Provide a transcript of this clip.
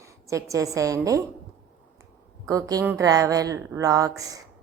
Check చేసేయండి. Cooking, travel, vlogs.